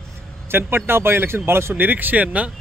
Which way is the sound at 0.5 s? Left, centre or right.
Right.